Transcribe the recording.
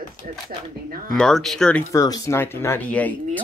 March 31st, 1998.